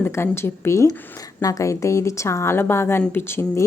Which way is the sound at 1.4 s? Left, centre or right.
Left.